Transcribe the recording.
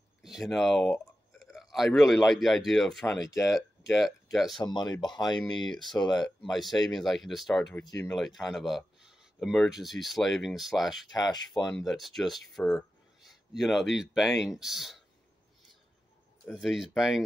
You know, I really like the idea of trying to get some money behind me so that my savings, I can just start to accumulate kind of a emergency slaving slash cash fund that's just for, you know, these banks.